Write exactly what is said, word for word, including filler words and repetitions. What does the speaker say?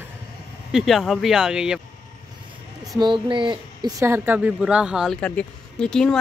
यहाँ भी आ गई है। स्मोक ने इस शहर का भी बुरा हाल कर दिया। यकीन।